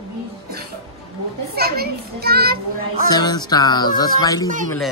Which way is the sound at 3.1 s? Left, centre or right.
Centre.